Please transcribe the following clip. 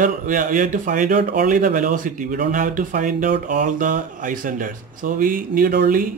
We have to find out only the velocity. We don't have to find out all the isocenters. So we need only